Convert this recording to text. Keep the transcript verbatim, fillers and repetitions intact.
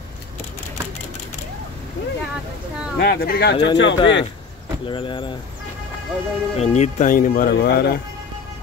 Obrigada, tchau. Nada, obrigado. Valeu, tchau, tchau. Anitta. Beijo. Valeu, galera. Anitta indo embora agora.